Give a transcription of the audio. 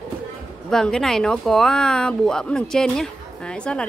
Vâng, cái này nó có bù ẩm đằng trên nhé. Đấy, rất là